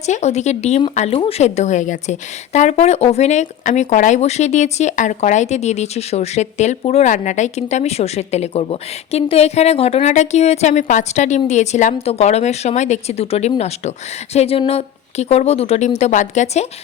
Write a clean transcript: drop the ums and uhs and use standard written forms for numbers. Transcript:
ওদিকে ডিম আলু সেদ্ধ হয়ে গেছে। তারপরে ওভেনে আমি কড়াই বসিয়ে দিয়েছি, আর কড়াইতে দিয়ে দিয়েছি সর্ষের তেল। পুরো রান্নাটাই কিন্তু আমি সর্ষের তেলে করব। কিন্তু এখানে ঘটনাটা কি হয়েছে, আমি 5টা ডিম দিয়েছিলাম, তো গরমের সময় দেখছি দুটো ডিম নষ্ট, সেই জন্য কি করব, দুটো ডিম তো বাদ গেছে।